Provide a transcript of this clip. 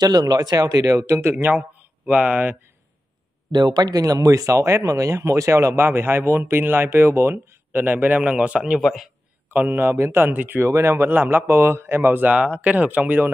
Chất lượng lõi cell thì đều tương tự nhau và đều packing là 16S mọi người nhé. Mỗi cell là 3,2V, pin LiFePO4. Đợt này bên em đang có sẵn như vậy. Còn biến tần thì chủ yếu bên em vẫn làm Lux Power. Em báo giá kết hợp trong video này.